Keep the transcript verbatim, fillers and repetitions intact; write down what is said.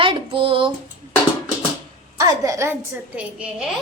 ಕಡುಬು, ಅದರ ಜೊತೆಗೆ.